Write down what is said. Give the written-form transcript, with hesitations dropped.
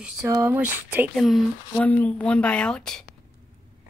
So I'm going to take them one bite out.